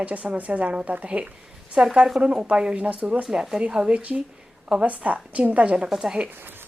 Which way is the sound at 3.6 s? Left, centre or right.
Centre.